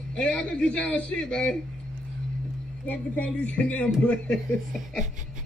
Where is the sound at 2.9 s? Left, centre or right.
Left.